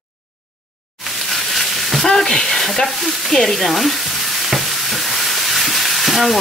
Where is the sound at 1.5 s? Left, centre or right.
Centre.